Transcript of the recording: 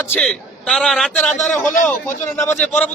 তারা রাতের আধারে হলেও ফজরের নামাজে পরবর্তী।